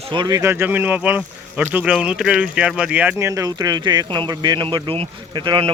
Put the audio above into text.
16 વીઘા જમીનમાં પણ અડધું ગ્રાઉન્ડ ઉતરેલું છે. ત્યારબાદ યાર્ડની અંદર ઉતરેલું છે 1 number, 2 number doom અને 3 નંબર.